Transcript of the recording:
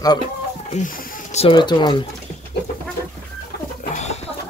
Dobra. Co my tu mamy?